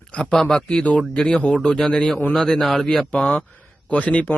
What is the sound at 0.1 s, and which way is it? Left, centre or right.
Speech, centre.